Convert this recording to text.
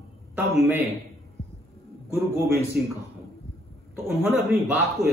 तब मैं गुरु गोविंद सिंह कहाऊं। तो उन्होंने अपनी बात को।